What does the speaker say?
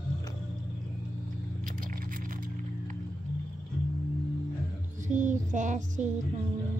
She's sassy.